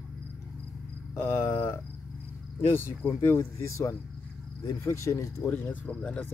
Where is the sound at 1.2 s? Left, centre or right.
Left.